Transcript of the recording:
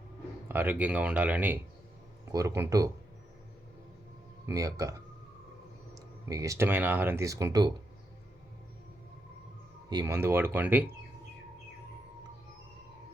ఆరోగ్యంగా ఉండాలని కోరుకుంటూ మీకు ఇష్టమైన ఆహారం తీసుకుంటూ ఈ మందు వాడుకోండి.